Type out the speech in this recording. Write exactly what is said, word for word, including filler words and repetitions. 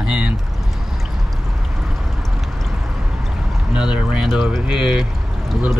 Hand. Another Oranda over here, a little bit.